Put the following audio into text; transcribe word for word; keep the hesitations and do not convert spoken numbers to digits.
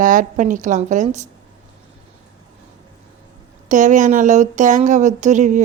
Add பண்ணிக்கலாம் friends. தேவையான அளவு தேங்காவை துருவி.